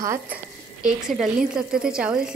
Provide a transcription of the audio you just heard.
हाथ एक से डल नहीं सकते थे चावल, इसलिए।